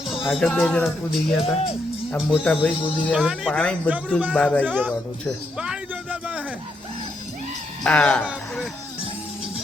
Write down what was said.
આગળ બે જણા કૂદી ગયા હતા, આ મોટા ભાઈ કૂદી ગયા છે. પાણી બધું જ બહાર આવી જવાનું છે. પાણી જોરદાર બહાર. આ.